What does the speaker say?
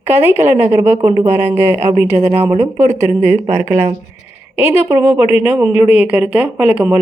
கதைக்கள நகர்வை கொண்டு வராங்க அப்படின்றத நாமளும் பொறுத்திருந்து பார்க்கலாம். இந்த ப்ரோமோ பற்றின உங்களுடைய கருத்தை வழக்கம் போல.